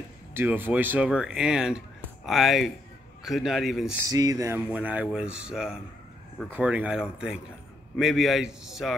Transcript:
Do a voiceover, and I could not even see them when I was recording, I don't think. Maybe I saw.